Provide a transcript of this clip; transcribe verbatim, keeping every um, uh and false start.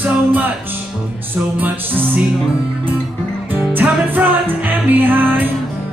So much, so much to see. Time in front and behind.